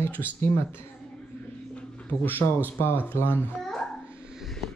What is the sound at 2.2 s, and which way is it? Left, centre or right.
Speech, left.